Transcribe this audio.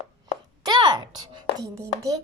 4. Din din din.